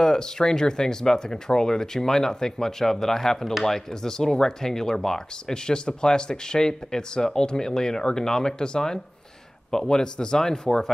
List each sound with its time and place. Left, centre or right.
0.0 s speech: centre